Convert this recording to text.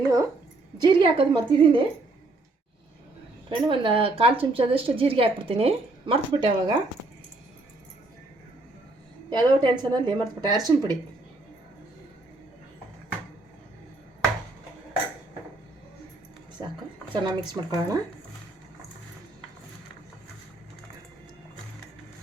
ಇನ್ನು ಜೀರಿಗೆ ಹಾಕೋದು ಮರ್ತಿದ್ದೀನಿ ಫ್ರೆಂಡ್. ಒಂದು ಕಾಲು ಚಮಚದಷ್ಟು ಜೀರಿಗೆ ಹಾಕ್ಬಿಡ್ತೀನಿ. ಮರ್ತುಬಿಟ್ಟೆ ಅವಾಗ, ಯಾವುದೋ ಟೆನ್ಷನಲ್ಲಿ ಮರ್ತುಬಿಟ್ಟೆ. ಅರ್ಶಿನ ಪುಡಿ ಸಾಕು. ಚೆನ್ನಾಗಿ ಮಿಕ್ಸ್ ಮಾಡ್ಕೊಳ್ಳೋಣ.